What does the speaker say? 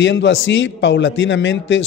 Así paulatinamente.